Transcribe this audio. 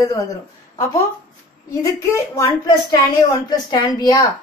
வந்துடும். அப்போ இதுக்கு 1 plus tan A 1 plus tan Pia?